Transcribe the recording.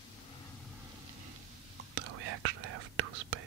So we actually have two spaces.